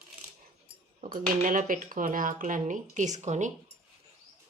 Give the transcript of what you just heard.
ఒక గిన్నెలో పెట్టుకోవాలి ఆకులన్నీ తీసుకొని.